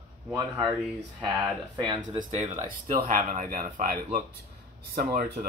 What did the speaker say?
One Hardee's had a fan to this day that I still haven't identified. It looked similar to the